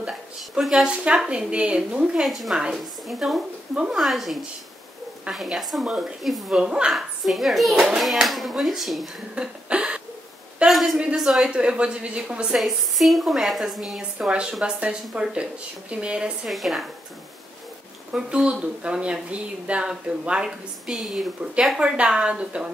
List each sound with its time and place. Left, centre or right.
0.4 s a child's voice: centre
9.3 s a sound: centre
10.7 s a sound: centre
11.1 s speech: centre
12.5 s a child's voice: centre
16.4 s a child's voice: centre
18.1 s speech: centre